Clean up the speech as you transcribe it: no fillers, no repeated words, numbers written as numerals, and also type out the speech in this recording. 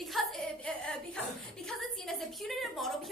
Because it's seen as a punitive model.